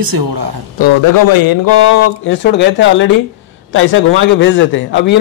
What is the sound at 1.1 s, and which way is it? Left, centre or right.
Speech, left.